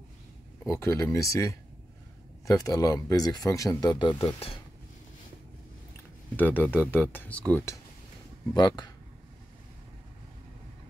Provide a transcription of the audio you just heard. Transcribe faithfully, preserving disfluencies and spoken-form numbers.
Okay, let me see. Theft alarm, basic function, dot dot dot dot dot dot dot. It's good. Back.